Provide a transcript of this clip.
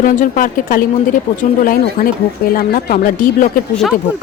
রঞ্জন পার্কের কালী মন্দিরে প্রচণ্ড লাইন, ওখানে ভোগ পেলাম না, তো আমরা ডি ব্লকের পুজোতে ভোগ।